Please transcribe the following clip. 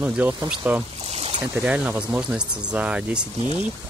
Но дело в том, что это реально возможность за 10 дней.